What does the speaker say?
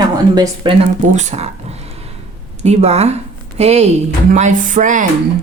Kung ano best friend ng pusa. Di ba? Hey, my friend.